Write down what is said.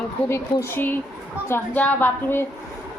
খুবই খুশি। যা যা বাথরুমে।